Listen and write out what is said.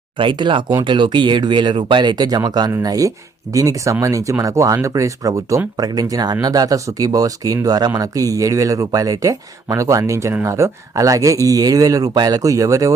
రైతుల అకౌంట్లలోకి 7,000 రూపాయలు అయితే జమ కానున్నాయి. దీనికి సంబంధించి మనకు ఆంధ్రప్రదేశ్ ప్రభుత్వం ప్రకటించిన అన్నదాత సుఖీభవ స్కీమ్ ద్వారా మనకు ఈ 7,000 రూపాయలు అయితే మనకు అందించనున్నారు. అలాగే ఈ 7,000 రూపాయలకు ఎవరెవరు